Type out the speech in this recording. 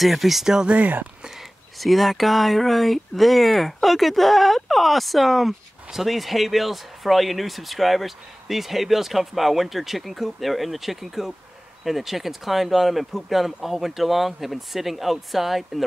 See if he's still there. See that guy right there? Look at that, awesome. So these hay bales, for all you new subscribers, these hay bales come from our winter chicken coop. They were in the chicken coop and the chickens climbed on them and pooped on them all winter long. They've been sitting outside in the